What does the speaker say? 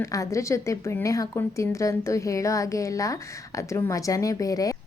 ಅದ್ರ ಜೊತೆ ಬೆಣ್ಣೆ ಹಾಕ್ಕೊಂಡು ತಿಂದ್ರಂತೂ ಹೇಳೋ ಹಾಗೆ ಇಲ್ಲ, ಅದ್ರ ಮಜಾನೇ ಬೇರೆ.